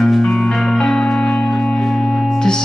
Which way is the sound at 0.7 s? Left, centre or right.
Left.